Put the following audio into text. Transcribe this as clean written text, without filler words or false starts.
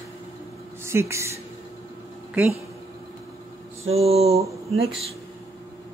6. Okay? So, next.